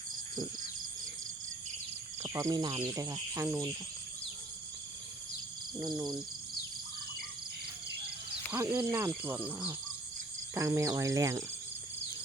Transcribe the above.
ก็พอมีน้ำอยู่เด้อค่ะทางนู้นค่ะ นู้นๆ ทางอื่นน้ำท่วมเนาะค่ะ ทางแม่อ้อยแล้ง